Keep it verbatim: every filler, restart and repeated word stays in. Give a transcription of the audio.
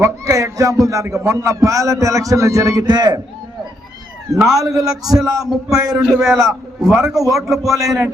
ఒక్క ఎగ్జాంపుల్ దానికి మొన్న బ్యాలెట్ ఎలక్షన్లు జరిగితే నాలుగు లక్షల ముప్పై రెండు వేల వరకు ఓట్లు పోలేనంటే.